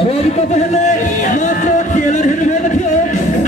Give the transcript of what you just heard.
र अघि तपाईँहरूले मात्र ट्रेलर हेर्नुभएको थियो।